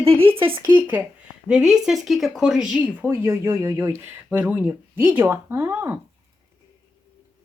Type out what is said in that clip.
Дивіться, скільки коржів. Ой-ой-ой-ой, вирунів. Відео? А.